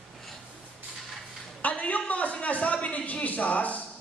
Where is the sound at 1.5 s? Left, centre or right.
Left.